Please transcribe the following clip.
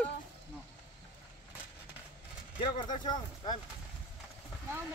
No. Quiero cortar, Chon. Ven. No, hombre.